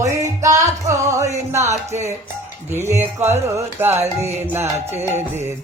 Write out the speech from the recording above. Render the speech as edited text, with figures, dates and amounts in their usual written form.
তা থই নাচে, দিয়ে করো তালি নাচে।